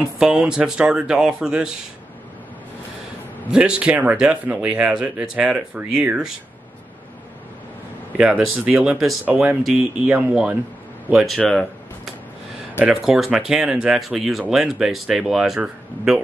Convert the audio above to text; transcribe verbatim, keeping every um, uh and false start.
Phones have started to offer this. This camera definitely has it. It's had it for years. Yeah, this is the Olympus O M D E M one, which, uh, and of course my Canons actually use a lens-based stabilizer built